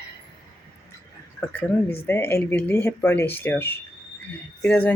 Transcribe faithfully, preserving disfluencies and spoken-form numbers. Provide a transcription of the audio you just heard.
Bakın bizde el birliği hep böyle işliyor. Biraz önce.